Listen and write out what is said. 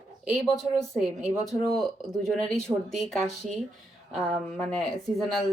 এই বছরও সেম, এই বছরও দুজনেরই সর্দি কাশি, মানে সিজনাল।